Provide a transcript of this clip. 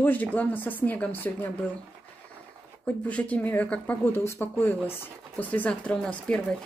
Дождик, главное, со снегом сегодня был. Хоть бы уже как погода успокоилась. Послезавтра у нас 1